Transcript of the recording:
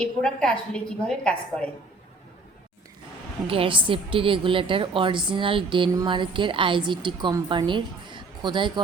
এই প্রোডাক্টটা আসলে কিভাবে কাজ করে। Gas safety regulator original ডেনমার্কের আইজিটি কোম্পানির খোদাই।